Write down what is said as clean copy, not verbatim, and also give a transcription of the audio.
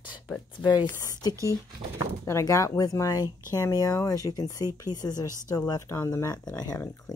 but it's very sticky, that I got with my Cameo. As you can see, pieces are still left on the mat that I haven't cleaned.